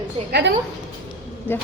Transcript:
છે. કા તમુ? જો.